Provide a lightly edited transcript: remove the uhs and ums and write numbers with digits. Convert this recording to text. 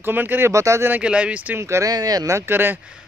Comment करके बता देना कि लाइव स्ट्रीम करें या ना करें।